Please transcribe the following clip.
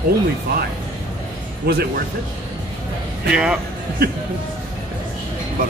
Only 5. Was it worth it? Yeah. About